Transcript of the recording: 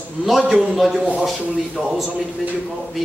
Nagyon-nagyon hasonlít ahhoz, amit mondjuk a